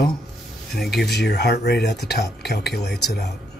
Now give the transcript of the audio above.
And it gives you your heart rate at the top, calculates it out.